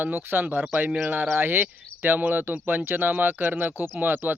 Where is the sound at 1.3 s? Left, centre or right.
Right.